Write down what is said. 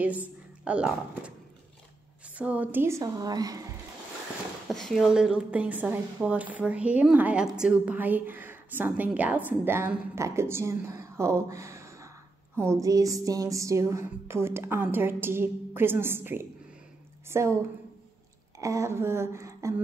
A lot. So these are a few little things that I bought for him. I have to buy something else and then packaging all these things to put under the Christmas tree. So have a